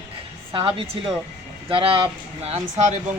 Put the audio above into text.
সাহাবী ছিল যারা আনসার এবং